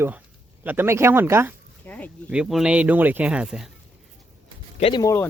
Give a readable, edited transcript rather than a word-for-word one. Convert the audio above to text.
એટલે તમે ખેહો ને કા? વિપુલ ને એ ડુંગળી ખેહા છે. કેદી મોળવાની?